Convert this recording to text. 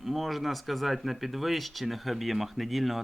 Можна сказати, на підвищених об'ємах недільного.